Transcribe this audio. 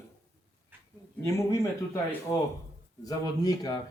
Nie mówimy tutaj o zawodnikach.